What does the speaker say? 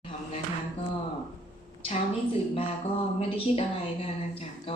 ทำนะคะ ก็ เช้านี้ตื่นมาก็ไม่ได้คิดอะไรค่ะอาจารย์ก็